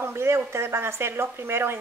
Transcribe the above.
Un video, ustedes van a ser los primeros en